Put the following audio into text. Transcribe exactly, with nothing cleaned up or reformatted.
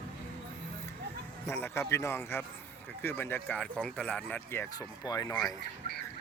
นั่นแหละครับพี่น้องครับก็คือบรรยากาศของตลาดนัดแยกสมปอยหน่อย